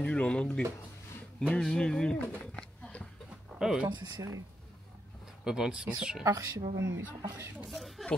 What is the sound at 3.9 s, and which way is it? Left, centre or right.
Speech, right.